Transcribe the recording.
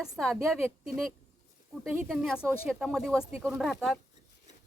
साध्या व्यक्तीने कुठेही त्यांनी असं शेतामध्ये वस्ती करून राहतात.